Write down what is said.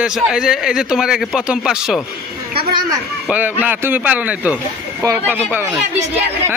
এই যে তোমার এক প্রথম 500। তারপর আমার। না, তুমি পারো নাই তো, প্রথম পারো নাই। 20 টাকা।